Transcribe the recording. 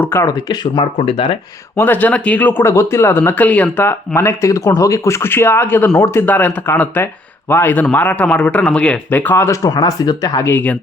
ಹುಡುಕಾಡೋದಕ್ಕೆ ಶುರು ಮಾಡ್ಕೊಂಡಿದ್ದಾರೆ. ಒಂದಷ್ಟು ಜನಕ್ಕೆ ಈಗಲೂ ಕೂಡ ಗೊತ್ತಿಲ್ಲ ಅದು ನಕಲಿ ಅಂತ. ಮನೆಗೆ ತೆಗೆದುಕೊಂಡು ಹೋಗಿ ಖುಷಿ ಖುಷಿಯಾಗಿ ಅದನ್ನು ನೋಡ್ತಿದ್ದಾರೆ ಅಂತ ಕಾಣುತ್ತೆ. ವಾ, ಇದನ್ನು ಮಾರಾಟ ಮಾಡಿಬಿಟ್ರೆ ನಮಗೆ ಬೇಕಾದಷ್ಟು ಹಣ ಸಿಗುತ್ತೆ, ಹಾಗೆ ಹೀಗೆ ಅಂತ.